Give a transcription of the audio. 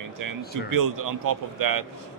and to build on top of that.